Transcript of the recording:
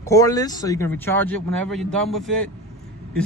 Cordless, so you can recharge it whenever you're done with it. It's